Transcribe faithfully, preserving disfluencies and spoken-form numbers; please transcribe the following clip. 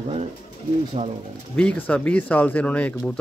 बीस साल हो गए। बीस बीस साल से इन्होंने कबूतर।